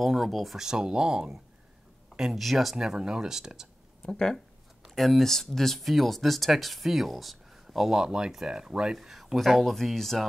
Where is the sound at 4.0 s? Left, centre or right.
Centre.